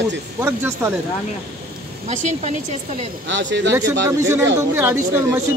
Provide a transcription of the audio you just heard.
Work చేస్తా లేదు. Machine పని చేస్తలేదు. ఎలక్షన్ కమిషన్ అంటుంది అడిషనల్ మషిన్.